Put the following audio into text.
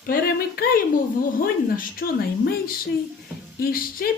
Перемикаємо вогонь на щонайменший і ще.